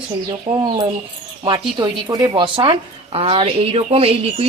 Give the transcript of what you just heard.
সেই রকম মাটি তৈরি করে বসান। আর এই রকম এই লিকুইড।